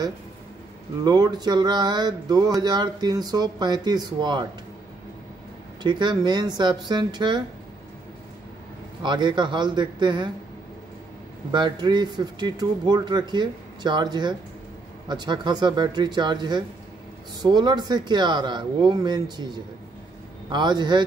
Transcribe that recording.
Load चल रहा है 2335 वाट, ठीक है। मेंस एब्सेंट है। आगे का हाल देखते हैं। बैटरी 52 वोल्ट रखिए, चार्ज है, अच्छा खासा बैटरी चार्ज है। सोलर से क्या आ रहा है वो मेन चीज़ है। आज है।